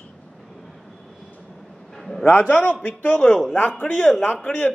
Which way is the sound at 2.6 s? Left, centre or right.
Left.